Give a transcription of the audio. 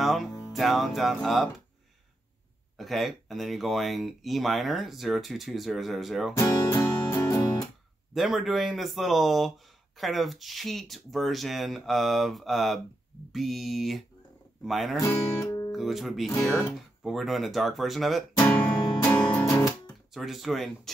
Down, down, down, up. Okay, and then you're going E minor, 0, 2, 2, 0, 0, 0. Then we're doing this little kind of cheat version of B minor, which would be here, but we're doing a dark version of it. So we're just going.